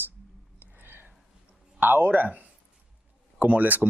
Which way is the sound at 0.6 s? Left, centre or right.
Right.